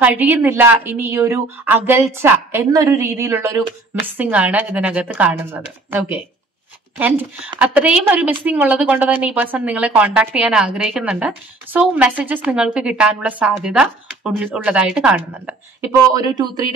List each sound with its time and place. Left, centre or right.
0.0 s a woman's voice: centre
16.1 s speech: centre